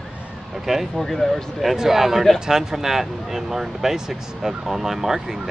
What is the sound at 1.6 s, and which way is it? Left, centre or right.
Speech, centre.